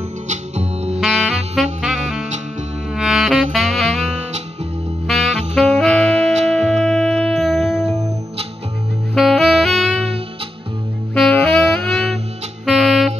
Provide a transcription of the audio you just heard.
(no speech)